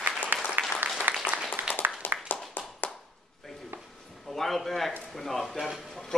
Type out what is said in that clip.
Thank you. A while back, when Deb approached